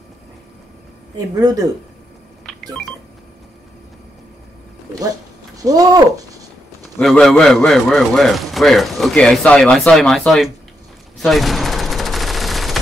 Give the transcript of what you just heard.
Hey, blue dude. Get that. Wait, what? Whoa! Where? Okay, I saw him, I saw him, I saw him. I saw him.